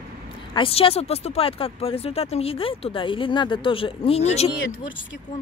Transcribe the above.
А сейчас вот поступают как по результатам ЕГЭ туда или надо тоже? Нет, творческий конкурс.